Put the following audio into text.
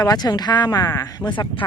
วัดเชิงท่ามาเมื่อสักพัก